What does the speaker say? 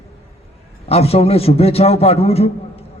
આપ સૌને શુભેચ્છાઓ પાઠવું છું.